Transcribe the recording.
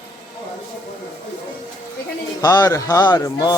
Har Har.